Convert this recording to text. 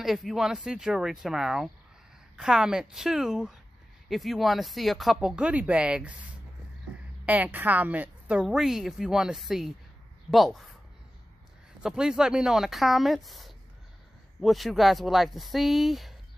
If you want to see jewelry tomorrow. Comment 2 if you want to see a couple goodie bags. And comment 3 if you want to see both. So please let me know in the comments what you guys would like to see.